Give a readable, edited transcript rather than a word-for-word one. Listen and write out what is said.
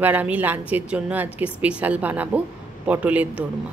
এবার আমি লাঞ্চের জন্য আজকে স্পেশাল বানাবো পটলের দোরমা।